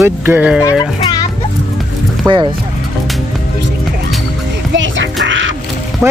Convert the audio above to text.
Good girl. Crab. Where? There's a crab. There's a crab.